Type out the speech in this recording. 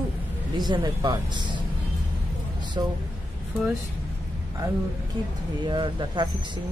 Designer parts. So first I will keep here the traffic signal.